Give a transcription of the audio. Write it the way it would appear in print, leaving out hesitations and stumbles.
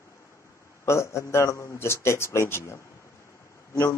അപ്പോൾ എന്താണെന്ന് just explain ചെയ്യാം. ഇതിനു.